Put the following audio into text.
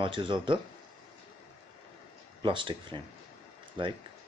Notches of the plastic frame like.